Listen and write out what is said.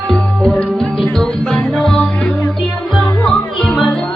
ฝนจะตกบ้านน้องเตรียมบังห้องอีมา